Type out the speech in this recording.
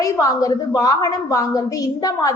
வாங்குறது, வாகனம் வாங்குறது, இந்த மாதிரி.